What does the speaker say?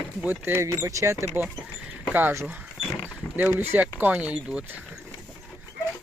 Будете вибачати, бо кажу. Дивлюся, як коні йдуть.